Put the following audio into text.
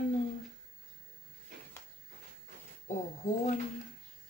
Огонь.